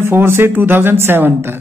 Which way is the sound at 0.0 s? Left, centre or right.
Right.